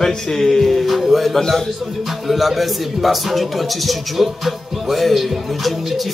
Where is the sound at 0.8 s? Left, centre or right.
Centre.